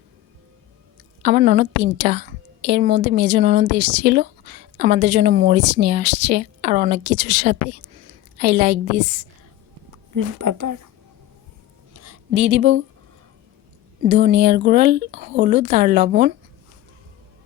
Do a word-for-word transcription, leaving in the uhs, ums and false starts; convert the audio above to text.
আমার ননদ তিনটা, এর মধ্যে মেজো ননদ এসেছিলো, আমাদের জন্য মরিচ নিয়ে আসছে আর অনেক কিছুর সাথে। I like this pepper. দিয়ে দিব ধনিয়ার গুঁড়া, হলুদ আর লবণ।